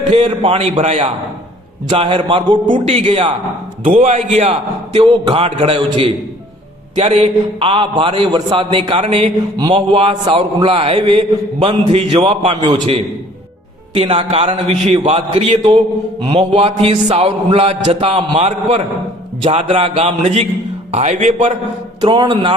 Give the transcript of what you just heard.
ઠેર પાણી ભરાયા, જાહેર માર્ગો તૂટી ગયા, ધોવાઈ ગયા તેવો ઘાટ ઘડાયો છે. ત્યારે આ ભારે વરસાદને કારણે મહુવા સાવરકુંડલા હાઈવે બંધ થઈ જવા પામ્યો છે. તેના કારણ વિશે વાત કરીએ તો મહુવાથી સાવરકુંડલા જતા માર્ગ પર જાદરા ગામ નજીક હાઈવે પર ત્રણ